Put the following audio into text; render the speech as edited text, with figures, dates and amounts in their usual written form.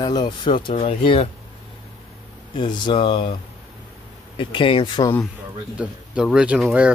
That little filter right here is it came from the original air.